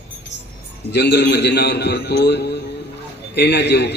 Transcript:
જંગલમાં જનાવર ફરતું હોય એના જેવું.